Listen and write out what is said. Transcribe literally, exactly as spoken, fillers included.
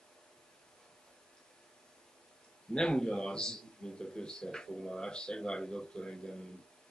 Nem ugyanaz, mint a köztervfoglalás. Szegvári doktor engem.